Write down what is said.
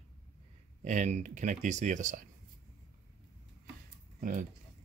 and connect these to the other side. I'm going to